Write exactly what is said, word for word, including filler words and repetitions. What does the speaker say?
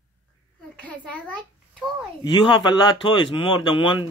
Because I like toys. You have a lot of toys, more than one.